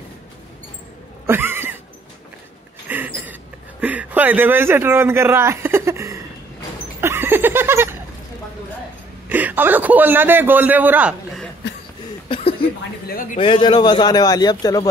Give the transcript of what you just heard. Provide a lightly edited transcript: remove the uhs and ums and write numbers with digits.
भाई देखो ये शटर बंद कर रहा है। अब तो खोलना दे, खोल दे पूरा। भैया चलो बस आने वाली है अब, चलो।